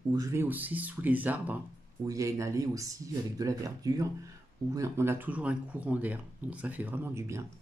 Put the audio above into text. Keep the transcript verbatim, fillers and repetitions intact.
Où je vais aussi sous les arbres, où il y a une allée aussi avec de la verdure, où on a toujours un courant d'air. Donc ça fait vraiment du bien.